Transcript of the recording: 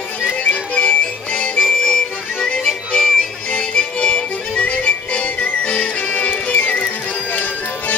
(no speech)